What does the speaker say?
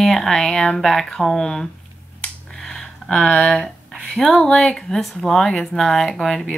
I am back home. I feel like this vlog is not going to be